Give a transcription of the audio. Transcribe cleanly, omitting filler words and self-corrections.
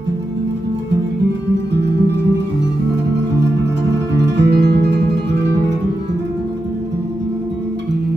(no speech)